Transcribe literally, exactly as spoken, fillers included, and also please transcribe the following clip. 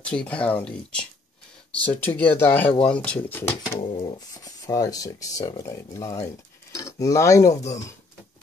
Three pound each. So together I have one, two, three, four, five, six, seven, eight, nine. Nine of them.